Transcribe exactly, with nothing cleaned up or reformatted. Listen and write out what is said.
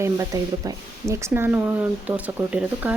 ಎಂಬತ್ತೈದು ರೂಪಾಯಿ. ನೆಕ್ಸ್ಟ್ ನಾನು ತೋರ್ಸೋಕೆ ಹೊರಟಿರೋದು.